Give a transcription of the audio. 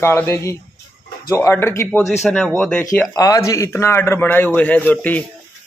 निकाल देगी। जो अडर की पोजीशन है वो देखिए, आज ही इतना अडर बनाए हुए है जोटी।